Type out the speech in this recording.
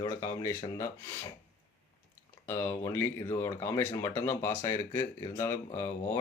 இதோட காம்பினேஷன் தான் ஒன்லி. இதோட காம்பினேஷன் மட்டும்தான் பாஸ் ஆகிருக்கு. இருந்தாலும் ஓவர்.